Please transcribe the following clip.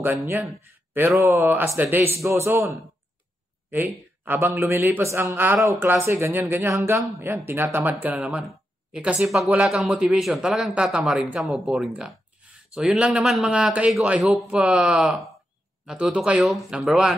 Ganyan. Pero as the days goes on, okay, habang lumilipas ang araw, klase, ganyan, ganyan, hanggang, ayan, tinatamad ka na naman. Eh kasi pag wala kang motivation, talagang tatamarin ka, maboring ka. So yun lang naman, mga kaigo. I hope natuto kayo. Number one.